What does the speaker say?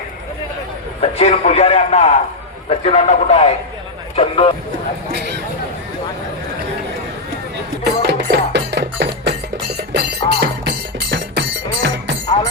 सचिन पुजारी अण्णा, सचिन अण्णा कुठं आहे? चंदू.